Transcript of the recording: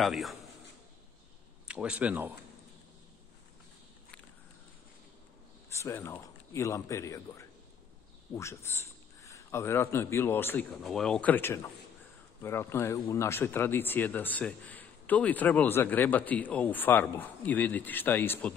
Pravio. Ovo je sve novo. Sve novo. I lamperija gore. Užas. A verovatno je bilo oslikano. Ovo je okrečeno. Verovatno je u našoj tradiciji da se... To bi trebalo zagrebati ovu farbu i vidjeti šta je ispod.